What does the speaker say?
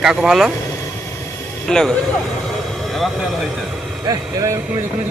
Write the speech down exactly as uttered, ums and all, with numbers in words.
কাকু ভালো। এবার তেল হয়েছে। এবার।